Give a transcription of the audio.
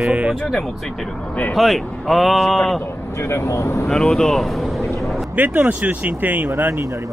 走行充電もついてるので、はい。しっかりと充電もなるほど。できます。ベッドの就寝定員は何人になります？